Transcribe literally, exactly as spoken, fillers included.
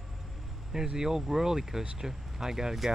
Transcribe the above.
There's the old roller coaster. I gotta go.